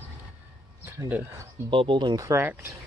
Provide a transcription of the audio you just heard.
Kind of bubbled and cracked.